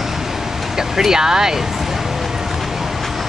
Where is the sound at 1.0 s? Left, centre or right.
Centre.